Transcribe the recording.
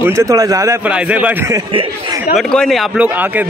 उनसे थोड़ा ज़्यादा प्राइस है, बट कोई नहीं, आप लोग आके।